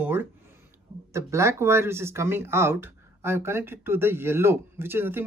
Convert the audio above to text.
Mode, the black wire which is coming out, I have connected to the yellow, which is nothing.